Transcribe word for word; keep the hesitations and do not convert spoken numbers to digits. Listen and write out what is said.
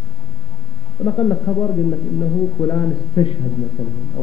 ونقل لك خبر قال لك إنه فلان استشهد مثلا.